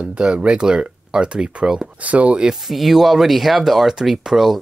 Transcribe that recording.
The regular R3 Pro. So if you already have the R3 Pro,